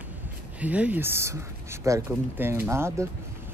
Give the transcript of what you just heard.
E é isso. Espero que eu não tenha nada.